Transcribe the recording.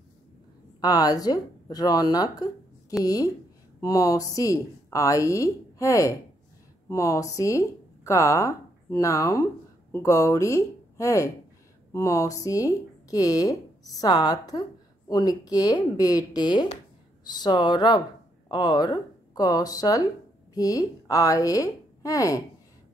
आज रौनक की मौसी आई है। मौसी का नाम गौरी है। मौसी के साथ उनके बेटे सौरभ और कौशल भी आए हैं।